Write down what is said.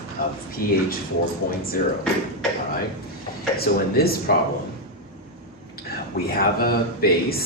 Of pH 4.0, all right? So in this problem, we have a base.